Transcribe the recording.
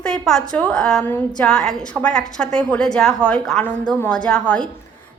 বুঝতেই পারছো, যা সবাই একসাথে হলে যা হয়, আনন্দ মজা হয়।